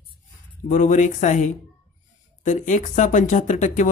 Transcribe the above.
बरोबर एक्स आहे, तर एक्सचा 75%.